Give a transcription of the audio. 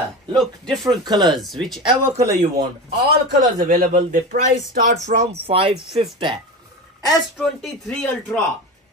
Look, different colors, whichever color you want. All colors available. The price start from 550. S23 Ultra.